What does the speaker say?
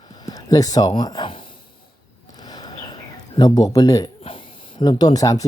เลข2อ่ะ เราบวกไปเลย เริ่มต้น